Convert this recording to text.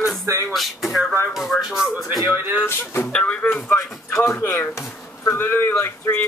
This thing with Herobrine, we're working with video ideas, and we've been like talking for literally like 3,